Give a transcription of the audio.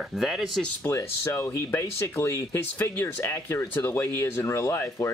That is his split. So he basically, his figure's accurate to the way he is in real life, where